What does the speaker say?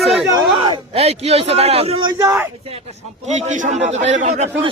এই কি হয়েছে দাঁড়ান, কি কি সম্পত্তি? আমরা পুলিশ।